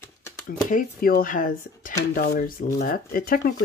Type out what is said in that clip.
Okay, fuel has $10 left. It technically